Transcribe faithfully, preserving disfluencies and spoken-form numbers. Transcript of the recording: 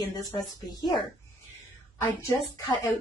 In this recipe here, I just cut out